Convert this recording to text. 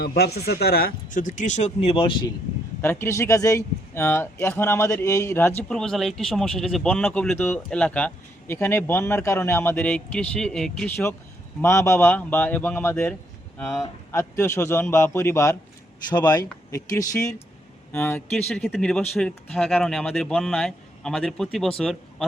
বাপ চাচা তারা শুধু কৃষক নির্ভরশীল, তারা কৃষিকাজেই। এখন আমাদের এই রাজীবপুর উপজেলায় একটি সমস্যা, সেটা যে বন্যা কবলিত এলাকা। এখানে বন্যার কারণে আমাদের এই কৃষক মা বাবা বা এবং আমাদের আত্মীয় স্বজন বা পরিবার সবাই এই কৃষির ক্ষেত্রে নির্ভরশীল থাকার কারণে আমাদের বন্যায় আমাদের প্রতি বছর।